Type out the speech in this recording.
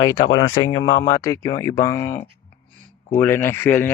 Pakita ko lang sa inyo mga matik yung ibang kulay ng shell niya.